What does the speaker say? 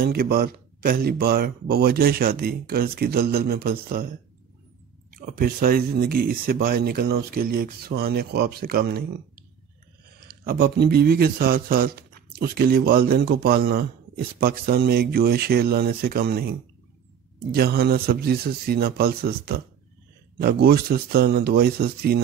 के बाद पहली बार बवजह शादी कर्ज़ की दलदल में फंसता है और फिर सारी ज़िंदगी इससे बाहर निकलना उसके लिए एक सुहाने ख्वाब से कम नहीं। अब अपनी बीवी के साथ साथ उसके लिए वालिदैन को पालना इस पाकिस्तान में एक जोए शेर लाने से कम नहीं, जहाँ न सब्ज़ी सस्ती, न फल सस्ता, न गोश्त सस्ता, न दवाई सस्ती।